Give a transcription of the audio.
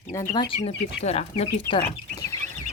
На 2 чи на 1,5? На 1,5.